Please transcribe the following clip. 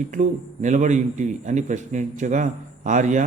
ఇట్లు నిలబడి ఉంటివి అని ప్రశ్నించగా, ఆర్య!